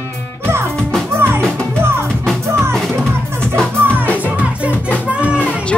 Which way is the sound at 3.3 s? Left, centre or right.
Left.